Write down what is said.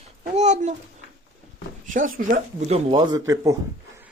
Ну ладно. Зараз уже будемо лазити по.